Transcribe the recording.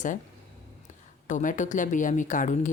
आहे. टोमॅटोतल्या बिया मी काढून.